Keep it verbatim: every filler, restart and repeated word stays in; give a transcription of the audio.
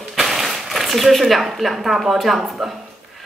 其实是两两大包这样子的。